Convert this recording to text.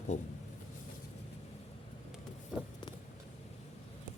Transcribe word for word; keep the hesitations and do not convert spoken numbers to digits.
ผม